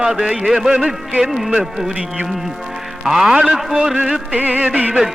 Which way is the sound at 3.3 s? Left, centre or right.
Right.